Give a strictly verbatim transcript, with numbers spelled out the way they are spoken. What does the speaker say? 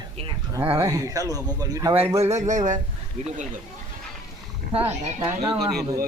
હા, હવે ચાલુ છે મોબાઈલ. હવે બોલો જ ભાઈ ભાઈ. વિડીયો કોલ કર. હા, કાકા.